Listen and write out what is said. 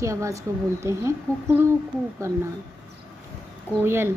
की आवाज़ को बोलते हैं कुकड़ू कू करना। कोयल।